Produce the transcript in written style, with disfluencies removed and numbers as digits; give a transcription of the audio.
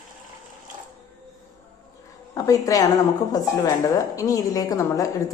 അപ്പോൾ ഇത്രയാണ് നമുക്ക് ഫസ്റ്റിൽ വേണ്ടത്. ഇനി ഇതിലേക്ക് നമ്മൾ എടുത്ത്